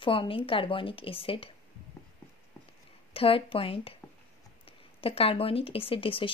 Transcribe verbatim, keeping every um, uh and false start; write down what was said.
Forming carbonic acid. Third point, the carbonic acid dissociates.